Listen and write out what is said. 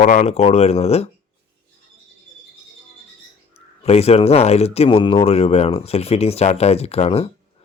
ആണ് കോഡ് വരുന്നത്. പ്രൈസ് വരുന്നത് 1300 രൂപയാണ്. Self heating സ്റ്റാർട്ടായ ചിക്കാണ്.